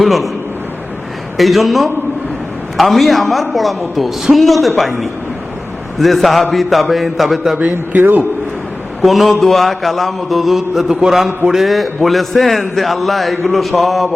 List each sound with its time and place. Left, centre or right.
0.0 s a man's voice: centre
1.4 s a man's voice: centre
7.7 s a man's voice: right
9.0 s a man's voice: centre